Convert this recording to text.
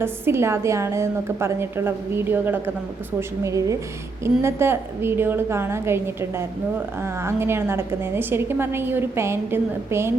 ഡ്രസ്സില്ലാതെയാണ് എന്നൊക്കെ പറഞ്ഞിട്ടുള്ള വീഡിയോകളൊക്കെ നമുക്ക് സോഷ്യൽ മീഡിയയിൽ ഇന്നത്തെ വീഡിയോകൾ കാണാൻ കഴിഞ്ഞിട്ടുണ്ടായിരുന്നു. അങ്ങനെയാണ് നടക്കുന്നതെന്ന്. ശരിക്കും പറഞ്ഞാൽ ഈ ഒരു പേൻ.